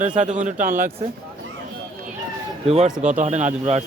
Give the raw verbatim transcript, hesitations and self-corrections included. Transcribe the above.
সাথে মনে টান লাগছে। ভিউয়ার্স, গত হাটে নাজিরপুর।